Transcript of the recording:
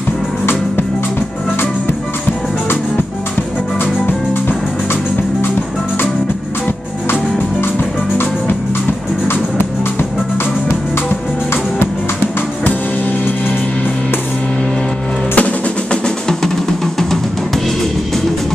(no speech)